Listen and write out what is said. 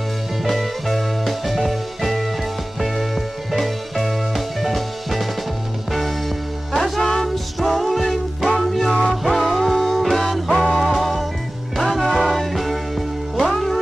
As I'm strolling from your home and hall, and I'm wondering.